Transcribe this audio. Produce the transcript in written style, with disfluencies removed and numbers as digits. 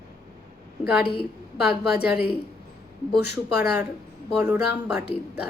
গাড়ি বাগবাজারে বসুপাড়ার বলরাম বাটির দ্বারে।